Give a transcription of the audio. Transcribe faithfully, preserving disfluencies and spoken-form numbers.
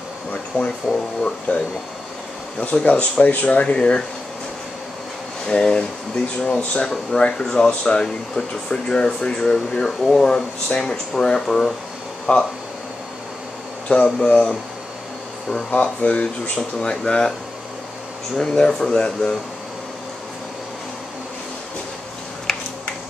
by twenty-four work table. You also got a space right here, and these are on separate breakers also. You can put the refrigerator, freezer over here, or a sandwich prep or hot tub um, for hot foods or something like that. There's room there for that though.